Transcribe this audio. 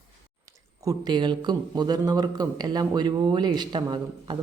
കുട്ടികൾക്കും മുതിർന്നവർക്കും എല്ലാം ഒരുപോലെ ഇഷ്ടമാകും. അത്.